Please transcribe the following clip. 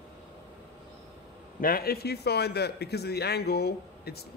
Now, if you find that because of the angle, it's